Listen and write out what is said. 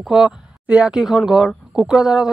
283খন ঘৰ। কোকৰাঝাৰত।